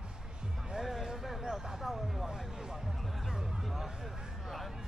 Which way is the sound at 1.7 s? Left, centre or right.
Centre.